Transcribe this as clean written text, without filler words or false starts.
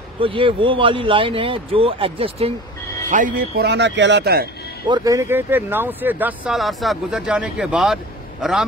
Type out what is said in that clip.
तो ये वो वाली लाइन है जो एग्जिस्टिंग हाईवे पुराना कहलाता है और कहीं ना कहीं पे 9 से 10 साल अरसा गुजर जाने के बाद राम।